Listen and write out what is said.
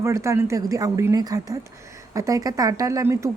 आवडतं आणि ते अगदी आवडीने खातात. आता एका ताटाला मी तूप.